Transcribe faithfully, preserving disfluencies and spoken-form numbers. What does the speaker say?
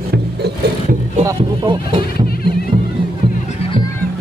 Ora bruto.